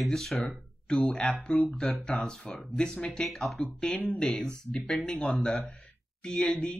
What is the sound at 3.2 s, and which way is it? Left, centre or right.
Speech, centre.